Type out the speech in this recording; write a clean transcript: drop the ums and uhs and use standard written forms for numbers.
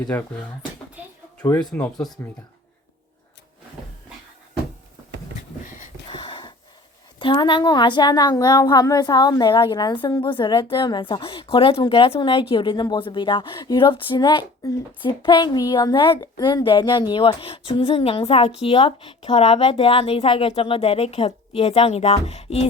기자고요. 조회수는 없었습니다. 대한항공 아시아나항공은 화물사업 매각이라는 승부수를 띄우면서 거래 종결에 총력을 기울이는 모습이다. 유럽 집행위원회는 내년 2월 중순 양사 기업 결합에 대한 의사결정을 내릴 예정이다. 이.